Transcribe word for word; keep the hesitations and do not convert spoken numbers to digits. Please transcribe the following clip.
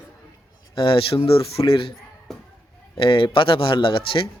সুন্দর ফুলের পাতাবাহার লাগাচ্ছে।